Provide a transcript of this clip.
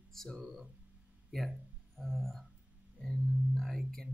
So yeah, and I can